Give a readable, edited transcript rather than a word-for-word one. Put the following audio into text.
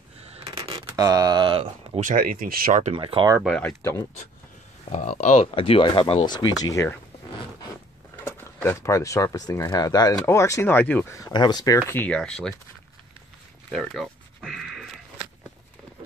I wish I had anything sharp in my car, but I don't. Oh, I do. I have my little squeegee here. That's probably the sharpest thing I have. That and, oh, actually, no, I do. I have a spare key, actually. There we go.